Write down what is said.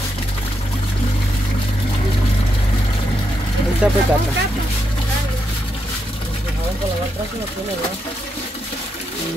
Ahí está, pues, Cata. El jabón para lavar trastes no tiene, ¿verdad?